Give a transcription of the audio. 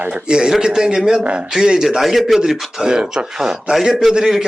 이렇게. 예, 이렇게 당기면 뒤에 이제 날개뼈들이 붙어요. 예, 쫙 펴요. 날개뼈들이 이렇게.